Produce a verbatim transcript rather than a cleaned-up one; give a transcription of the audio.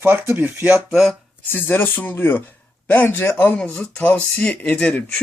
Farklı bir fiyatla sizlere sunuluyor. Bence almanızı tavsiye ederim.